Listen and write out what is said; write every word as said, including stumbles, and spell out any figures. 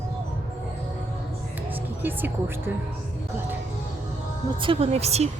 Скільки ці коштують? Ну, це вони всі.